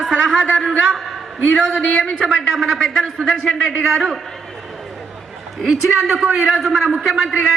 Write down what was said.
సలహాదారులుగా ఈరోజు నియమించబడ్డ మన పెద్దలు సుదర్శన్ రెడ్డి గారు ఇచ్చినందుకు ఈరోజు మన ముఖ్యమంత్రి గారు.